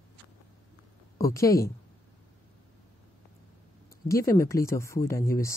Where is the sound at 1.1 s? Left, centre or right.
Centre.